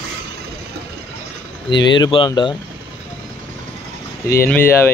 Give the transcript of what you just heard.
ఇది 1000 రూపాయలు అంట. ఇది 850.